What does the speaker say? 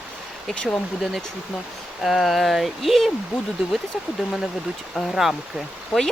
Якщо вам буде не чутно. І буду дивитися, куди мене ведуть рамки. Поїхали!